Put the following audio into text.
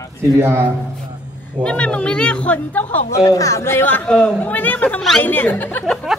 CBR นี่ทำไมมึงไม่เรียกคนเจ้าของรถมาถามเลยวะ เออ มึงไม่เรียกมาทำไมเนี่ย